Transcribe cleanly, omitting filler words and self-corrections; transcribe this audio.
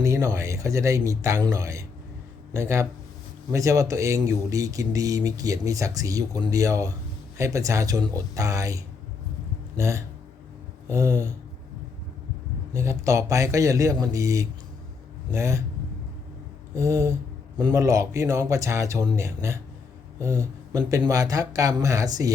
นี้หน่อยเขาจะได้มีตังค์หน่อย นะครับ ไม่ใช่ว่าตัวเองอยู่ดีกินดีมีเกียรติมีศักดิ์ศรีอยู่คนเดียว ให้ประชาชนอดตาย นะ เออ นะครับ ต่อไปก็อย่าเลือกมันอีก นะ เออ มันมาหลอกพี่น้องประชาชนเนี่ยนะ เออ มันเป็นวาทกรรมหาเสียง